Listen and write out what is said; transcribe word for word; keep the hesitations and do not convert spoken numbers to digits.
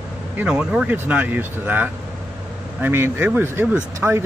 You know, an orchid's not used to that. I mean, it was it was tight.